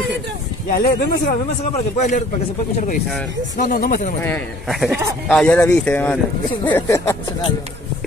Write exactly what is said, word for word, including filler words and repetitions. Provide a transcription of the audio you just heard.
Ya, lee, ven más acá, ven más acá para que puedas leer, para que se pueda escuchar lo que dice. No, no, no muestre, no muestre. Ah, ya la viste, hermano. No sé, no sé, no sé nadie.